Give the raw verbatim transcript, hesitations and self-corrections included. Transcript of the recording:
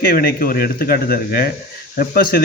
வினைக்கு ஒரு எடுத்துக்காட்டு தருக. வெப்ப சிதை.